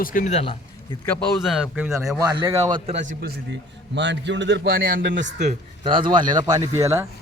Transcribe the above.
पाऊस कमी झाला, इतका पाऊस कमी झाला. या वाल्ल्या गावात तर अशी परिस्थिती, मांडकीहून जर पाणी आणलं नसतं तर आज वाल्याला पाणी प्यायला.